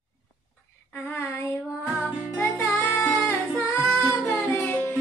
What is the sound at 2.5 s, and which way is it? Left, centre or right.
Music, left.